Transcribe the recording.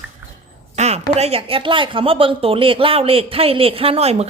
ผู้ใดอยากแอดไลน์เข้ามาเบิ่งตัวเลขลาวเลขไทยเลขฮานอยมื้อ